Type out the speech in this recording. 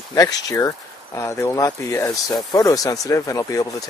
Next year, they will not be as photosensitive, and I'll be able to